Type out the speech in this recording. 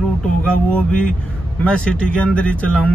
Root होगा वो भी मैं सिटी के अंदर ही चलाऊंगा।